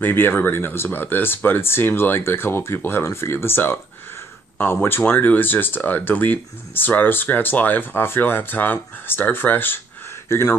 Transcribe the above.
Maybe everybody knows about this, but it seems like a couple people haven't figured this out. What you want to do is just delete Serato Scratch Live off your laptop, start fresh. You're going to